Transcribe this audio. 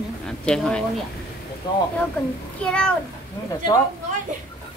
អត់ចេះហើយ យកកញ្ជ្រោន កក។